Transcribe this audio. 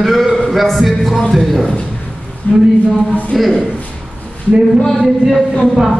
2, verset 31. Nous lisons. Les voies de Dieu sont parfaites.